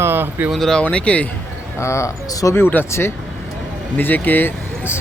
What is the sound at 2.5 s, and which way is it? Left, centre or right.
Speech, left.